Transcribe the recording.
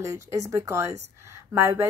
Is because my